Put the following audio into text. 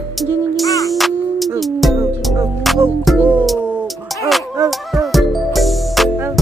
Jing, jing, jing, jing, jing.